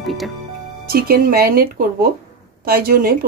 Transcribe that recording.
Chicken marinate করব, তাই জন্যে।